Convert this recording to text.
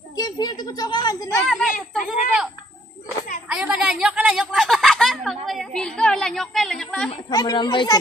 Kim field tu choka kan jene. Ayo ba la nyok la nyok la. Field to la nyok la nyok la. Thamram bai.